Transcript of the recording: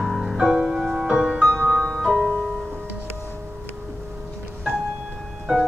(no speech)